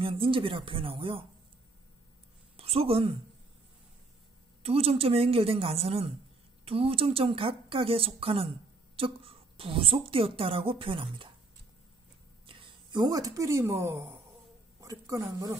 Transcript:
인접이라고 표현하고요. 부속은 두 정점에 연결된 간선은 두 정점 각각에 속하는, 즉 부속되었다라고 표현합니다. 용어가 특별히 뭐 어렵거나 한 건.